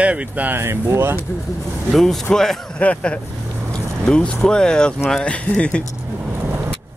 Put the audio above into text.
Everything, boy. Loose square. Loose squares, man.